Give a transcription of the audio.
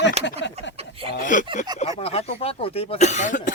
હા, પણ હાટું પાકું તે પછી થાય ને.